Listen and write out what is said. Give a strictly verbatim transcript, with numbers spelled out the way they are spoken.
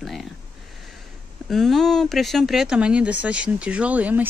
Но при всем при этом они достаточно тяжелые и массивные.